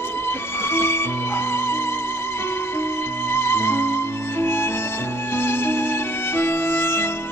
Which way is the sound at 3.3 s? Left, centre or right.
Left.